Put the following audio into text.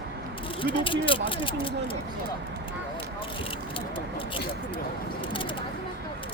그 높이면 맞출 수 있는 사람이 없어.